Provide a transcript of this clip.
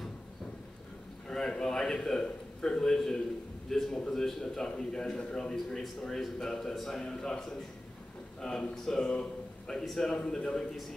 All right, well, I get the privilege and dismal position of talking to you guys after all these great stories about cyanotoxins. So, like you said, I'm from the WPC.